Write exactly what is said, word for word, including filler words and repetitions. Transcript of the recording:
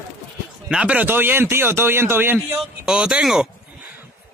Nah, pero todo bien, tío, todo bien, todo bien. Lo tengo.